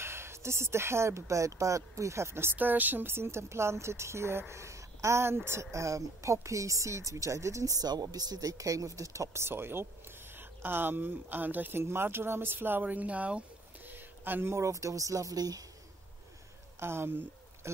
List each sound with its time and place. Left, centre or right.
0.0 s speech: right
2.5 s speech: right
13.8 s a sound: right
14.5 s speech: right
16.8 s speech: right